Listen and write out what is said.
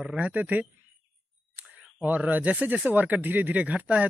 रहते थे। और जैसे जैसे वर्कर धीरे धीरे घटता है।